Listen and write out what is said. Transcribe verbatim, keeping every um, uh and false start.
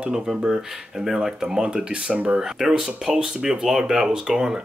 Of November and then like the month of December. There was supposed to be a vlog that was going